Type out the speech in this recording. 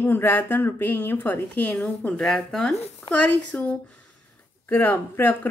પુનરાવર્તન રૂપે અહીંયા ફરીથી એનું પુનરાવર્તન કરીશું. ક્રમ.